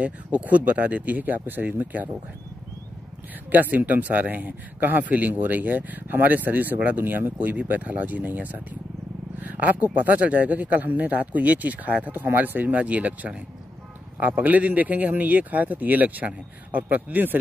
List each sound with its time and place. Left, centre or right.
0.0 s speech: right
3.5 s speech: right